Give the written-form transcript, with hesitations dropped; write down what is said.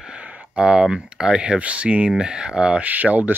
I have seen shell